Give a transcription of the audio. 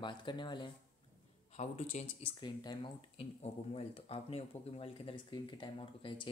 बात करने वाले हैं how to change screen time out in Oppo mobile. तो आपने ओप्पो के मोबाइल के अंदर स्क्रीन के टाइम आउट को कैसे चेंज।